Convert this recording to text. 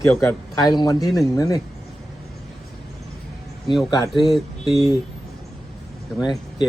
เกี่ยวกับทายรางวัลที่หนึ่งนะนี่ มีโอกาสที่ตี ใช่ไหม